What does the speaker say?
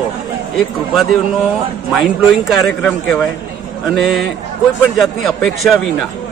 એ કૃપાદેવનો mind blowing કાર્યક્રમ કહેવાય અને કોઈ પણ જાતની અપેક્ષા વિના.